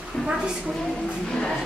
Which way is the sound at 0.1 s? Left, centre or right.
Centre.